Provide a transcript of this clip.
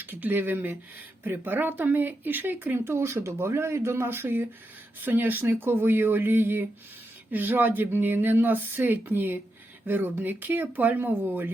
Шкідливими препаратами, і ще й крім того, що додають до нашої соняшникової олії жадібні, ненаситні виробники пальмову олію.